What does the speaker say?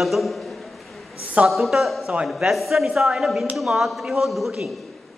සතුට සමාන වැස්ස නිසා එන බින්දු මාත්‍රය හෝ දුකකින්.